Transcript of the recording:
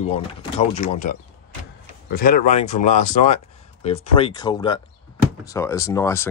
Cold you want it. We've had it running from last night. We've pre-cooled it so it is nice.